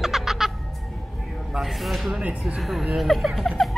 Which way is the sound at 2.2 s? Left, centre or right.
Right.